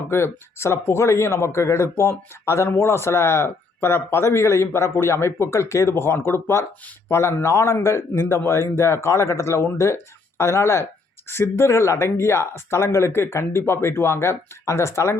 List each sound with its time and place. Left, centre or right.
0.1 s speech: left